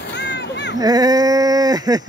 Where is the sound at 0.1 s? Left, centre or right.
Left.